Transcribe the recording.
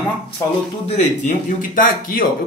Falou tudo direitinho. E o que tá aqui, ó, eu